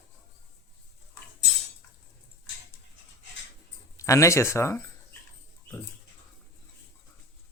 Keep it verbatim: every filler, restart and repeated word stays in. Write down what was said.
అన్నీ చేస్తావా?